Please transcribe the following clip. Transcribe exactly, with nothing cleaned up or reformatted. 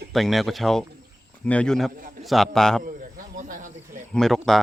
แต่งแนวกระเช้า แนวยุ่นครับสะอาดตาครับ ไม่รกตา